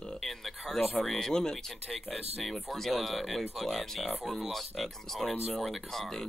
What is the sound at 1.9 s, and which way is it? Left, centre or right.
Speech, centre.